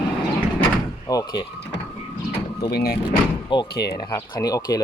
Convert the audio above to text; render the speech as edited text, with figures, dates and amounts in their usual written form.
โอเค ตัวเป็นไง โอเคนะครับ คันนี้โอเคเลย